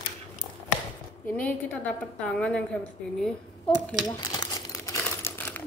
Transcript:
Ini kita dapat tangan yang seperti ini. Oke lah.